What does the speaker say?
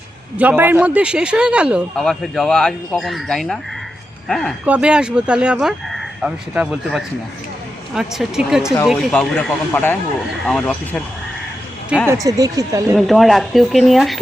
জবাইয়ের মধ্যে শেষ হয়ে গেল। আবার ফের জবা আসবে কখন জানি না। হ্যাঁ, কবে আসবো তাহলে আবার? আমি সেটা বলতে পারছি না। আচ্ছা ঠিক আছে, ওটা ওই দেখি। বাবুরা কখন পাঠায়, ও আমার অফিসের। ঠিক আছে, দেখি তাহলে। তুমি তোমার আত্মীয়কে নিয়ে আসলে?